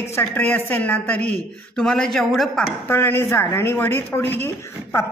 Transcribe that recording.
Tray असेल ना तरी तुम्हाला जेवढं पातळ आणि जाड, आणि वडी थोडी ही.